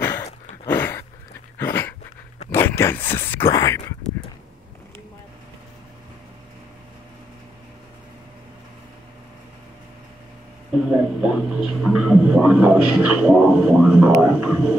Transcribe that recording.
Like and subscribe. Like this video right now, subscribe right now.